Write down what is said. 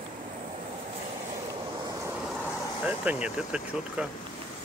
А это нет, это четко.